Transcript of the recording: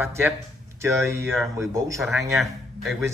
Chép chơi 14 shot 2 nha.